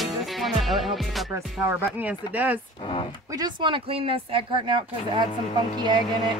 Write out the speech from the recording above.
Just want to, oh, it helps if I press the power button. Yes, it does. We just want to clean this egg carton out because it had some funky egg in it.